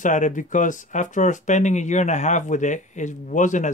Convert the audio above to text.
Because after spending a year and a half with it, it wasn't as